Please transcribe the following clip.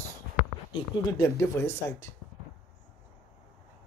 Including them dey for inside.